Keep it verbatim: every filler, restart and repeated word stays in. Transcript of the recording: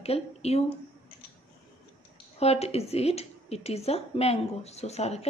U. What is it? It is a mango. So circle.